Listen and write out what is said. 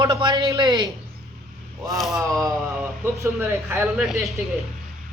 मोठं पाणी निघलंय. वा वा वा वा वा, खूप सुंदर आहे, खायला लय टेस्टिंग आहे.